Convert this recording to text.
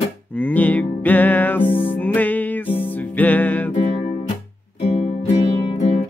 небесный свет.